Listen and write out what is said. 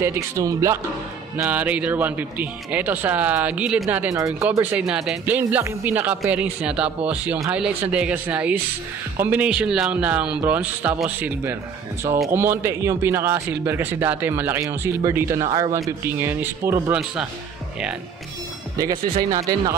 Aesthetics ng black na Raider 150. Ito sa gilid natin or yung cover side natin, plain black yung pinaka pairings niya, tapos yung highlights na decals niya is combination lang ng bronze tapos silver. So kumonti yung pinaka silver kasi dati malaki yung silver dito ng R150, ngayon is puro bronze na. Ayan. Decals design natin, naka